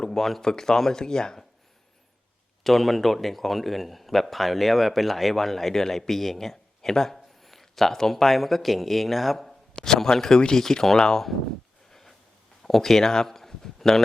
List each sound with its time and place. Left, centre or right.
0.2 s speech: centre
0.4 s speech: left
2.6 s speech: centre
9.7 s a man's voice: centre
11.9 s a sound: centre
12.6 s speech: centre